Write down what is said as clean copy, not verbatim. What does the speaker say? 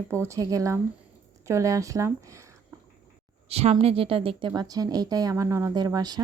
পৌঁছে গেলাম, চলে আসলাম। সামনে যেটা দেখতে পাচ্ছেন এইটাই আমার ননদের বাসা।